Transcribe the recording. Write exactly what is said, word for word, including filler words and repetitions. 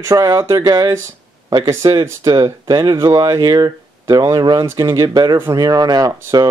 Try out there, guys. Like I said, it's the, the end of July here. The only run's gonna get better from here on out. So.